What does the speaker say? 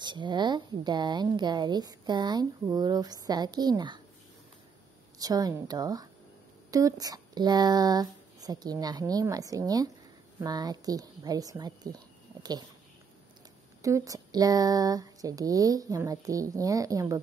Dan gariskan huruf sakinah. Contoh, tutla. Sakinah ni maksudnya mati, baris mati. Okey. Tutla. Jadi yang matinya yang